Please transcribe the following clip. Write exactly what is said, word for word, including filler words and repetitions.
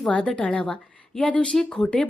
वाद टाळावा. या दिवशी खोटे.